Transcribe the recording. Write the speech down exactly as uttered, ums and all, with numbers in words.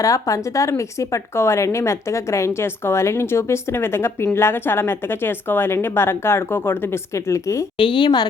పంచదార మిక్సీ పట్టుకోవాలండి, మెత్తగా గ్రైండ్ చేసుకోవాలి. నేను చూపిస్తున్న విధంగా పిండిలాగా చాలా మెత్తగా చేసుకోవాలండి, బరగ్గా ఆడుకోకూడదు బిస్కెట్లకి. నెయ్యి మరగ.